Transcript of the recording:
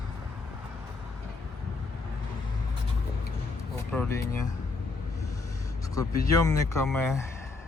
Управління склопідйомниками.